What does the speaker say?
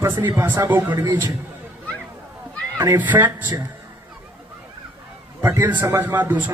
પછીની ભાષા બહુ કડવી છે અને ફેક્ટ છે. પટેલ સમાજમાં દૂષણ.